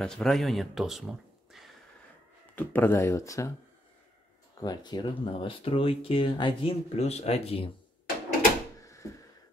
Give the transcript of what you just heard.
В районе Тосмур. Тут продается квартира в новостройке 1+1.